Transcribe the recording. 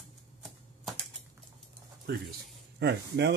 Previous. All right, now